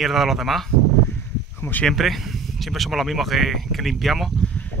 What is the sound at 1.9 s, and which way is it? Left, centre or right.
Speech, centre.